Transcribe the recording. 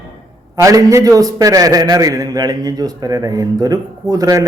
അളിഞ്ഞ ജോസ് പെരേരനെ അറിയില്ല നിങ്ങൾ? അളിഞ്ഞ ജോസ് പെരേര എന്തൊരു കൂതറല്ലേ.